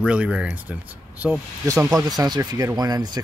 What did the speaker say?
Really rare instance. So just unplug the sensor if you get a 196.